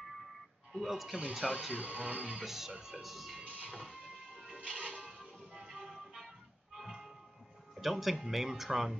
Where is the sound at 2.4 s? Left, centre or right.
Centre.